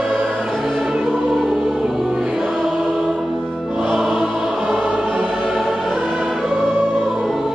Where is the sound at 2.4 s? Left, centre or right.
Centre; by 5.3 s right.